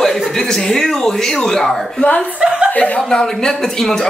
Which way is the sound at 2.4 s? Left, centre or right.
Centre.